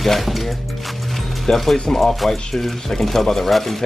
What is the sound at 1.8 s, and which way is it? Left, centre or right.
Speech, centre.